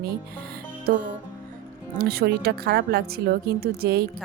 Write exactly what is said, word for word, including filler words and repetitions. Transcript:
তো শরীরটা খারাপ লাগছিল, কিন্তু যেই।